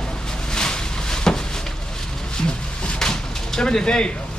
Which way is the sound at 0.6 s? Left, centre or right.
Centre.